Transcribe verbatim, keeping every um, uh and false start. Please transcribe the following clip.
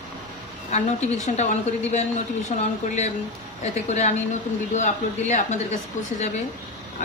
আর নোটিফিকেশনটা অন করে দিবেন। নোটিফিকেশন অন করলে এতে করে আমি নতুন ভিডিও আপলোড দিলে আপনাদের কাছে পৌঁছে যাবে।